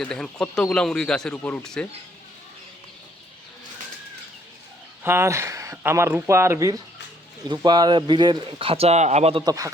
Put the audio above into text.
দেখেন কতগুলা মুরগি গাছের উপর উঠছে। আর আমার রূপা আর বীর, রূপা আর বীরের খাঁচা আপাতত ফাঁকা।